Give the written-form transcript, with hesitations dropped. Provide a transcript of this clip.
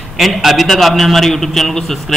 and अभी तक आपने हमारे यूट्यूब चैनल को सब्सक्राइब